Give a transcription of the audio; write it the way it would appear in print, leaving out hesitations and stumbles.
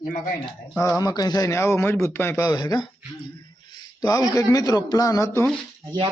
એમાં કઈ ના થાય. હા, આમાં કંઈ થાય નહીં. આવો મજબૂત પાઇપ આવે છે કા. તો આવું કંઈક મિત્રો પ્લાન હતું. હજી.